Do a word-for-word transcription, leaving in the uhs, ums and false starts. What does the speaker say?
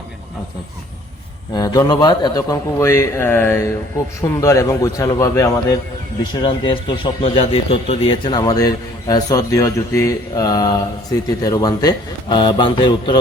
আচ্ছা আচ্ছা আহ, ধন্যবাদ। এতক্ষণ খুবই আহ, খুব সুন্দর এবং গোছালোভাবে আমাদের বিশ্বশান্তি স্তর স্বপ্ন জাতি তথ্য দিয়েছেন আমাদের আহ, শ্রদ্ধেয় জ্যোতি আহ, স্মৃতি তেরোবান্তে। বান্তের উত্তর।